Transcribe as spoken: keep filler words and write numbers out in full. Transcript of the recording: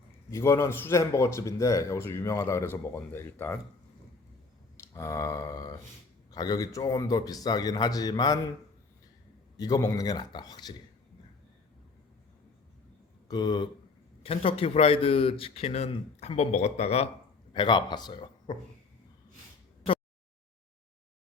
이거는 수제 햄버거집인데 여기서 유명하다 그래서 먹었는데 일단 아, 가격이 조금 더 비싸긴 하지만 이거 먹는 게 낫다, 확실히. 그 켄터키 프라이드 치킨은 한번 먹었다가 배가 아팠어요.